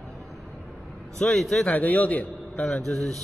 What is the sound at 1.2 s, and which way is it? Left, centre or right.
Speech, centre.